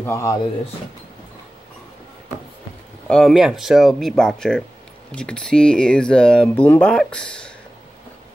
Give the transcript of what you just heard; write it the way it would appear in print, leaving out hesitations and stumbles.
How hot it is. Yeah, so Beatboxer. As you can see, it is a boombox.